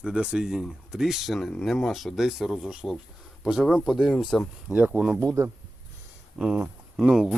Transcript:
Де соєдинення. Тріщини нема, що десь розійшлося. Поживемо, подивимося, як воно буде. Ну,